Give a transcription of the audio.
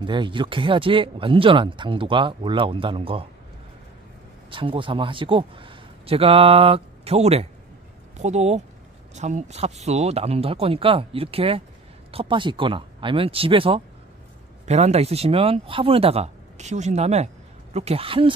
근데 이렇게 해야지 완전한 당도가 올라온다는 거 참고 삼아 하시고, 제가 겨울에 포도 삽수 나눔도 할 거니까 이렇게 텃밭이 있거나 아니면 집에서 베란다 있으시면 화분에다가 키우신 다음에 이렇게 한